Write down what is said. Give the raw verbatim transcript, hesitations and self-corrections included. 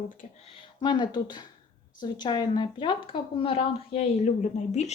У мене тут звичайна п'ятка бумеранг, я її люблю найбільше.